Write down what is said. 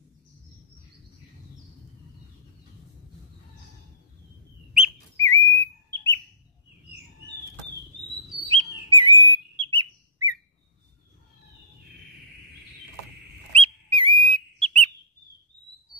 (no speech)